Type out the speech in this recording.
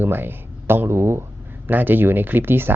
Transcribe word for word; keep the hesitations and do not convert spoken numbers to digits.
ใหม่ต้องรู้ น่าจะอยู่ในคลิปที่